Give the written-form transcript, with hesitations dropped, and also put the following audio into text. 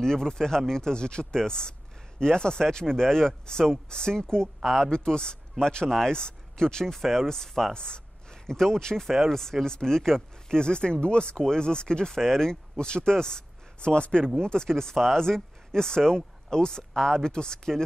Livro Ferramentas de Titãs. E essa sétima ideia são 5 hábitos matinais que o Tim Ferriss faz. Então o Tim Ferriss, ele explica que existem duas coisas que diferem os titãs. São as perguntas que eles fazem e são os hábitos que eles